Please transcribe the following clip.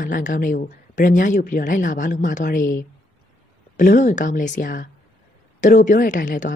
လှိုင်ကောင်းတွေကိုဗရမ ्या ယူပြီးတော့လိုက်လာပါလို့မှာသွားတယ်။ဘလို့လို့ရင်ကောင်းမလဲဆရာ။သူတို့ပြောတဲ့အတိုင်းလိုက်သွား။